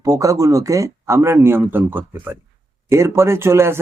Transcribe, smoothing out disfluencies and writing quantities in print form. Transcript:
পোকাগুলোকে আমরা নিয়ন্ত্রণ করতে পারি। এরপরে চলে আসে।